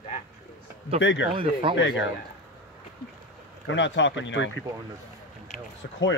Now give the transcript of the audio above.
Bigger. Only the front bigger. Was logged. We're not talking, you know, Three people own the hill. Sequoia.